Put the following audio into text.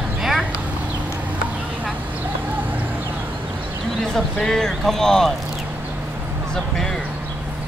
Bear? Really have to. Dude, it's a bear. Come on. It's a bear.